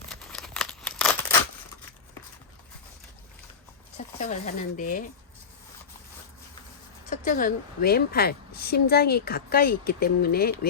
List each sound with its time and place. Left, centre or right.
0.1 s tearing: centre
3.9 s a woman's voice: centre
7.1 s a woman's voice: left